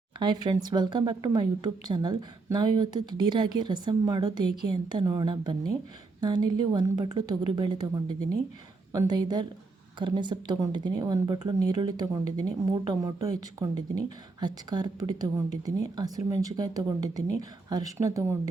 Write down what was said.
Hi friends, welcome back to my YouTube channel. ನಾವಿವತ್ತು ದಿಢೀರಾಗಿ ರಸಂ ಮಾಡೋದು ಹೇಗೆ ಅಂತ ನೋಡೋಣ ಬನ್ನಿ. ನಾನಿಲ್ಲಿ ಒಂದು ಬಟ್ಲು ತೊಗರಿಬೇಳೆ ತೊಗೊಂಡಿದ್ದೀನಿ, ಒಂದು ಐದಾರು ಕರ್ಬೇವಿನ ಸೊಪ್ಪು ತೊಗೊಂಡಿದ್ದೀನಿ, ಒಂದು ಬಟ್ಲು ನೀರುಳ್ಳಿ ತೊಗೊಂಡಿದ್ದೀನಿ, 3 ಟೊಮೊಟೊ ಹೆಚ್ಕೊಂಡಿದ್ದೀನಿ, ಅಚ್ಚ ಖಾರದ ಪುಡಿ ತೊಗೊಂಡಿದ್ದೀನಿ, ಹಸಿರು ಮೆಣಸಿನ್ಕಾಯಿ ತೊಗೊಂಡಿದ್ದೀನಿ, ಅರಿಶಿನ ತೊಗೊಂಡಿದ್ದೀನಿ.